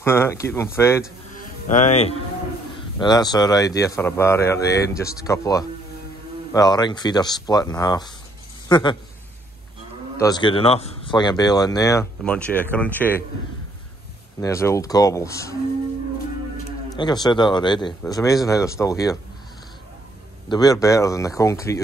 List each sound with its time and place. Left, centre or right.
0.0 s speech: centre
1.7 s speech: left
10.1 s speech: centre
14.4 s speech: centre
16.9 s speech: centre
20.4 s speech: centre